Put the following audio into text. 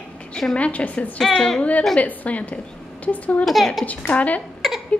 Because your mattress is just a little bit slanted. Just a little bit, but you got it. You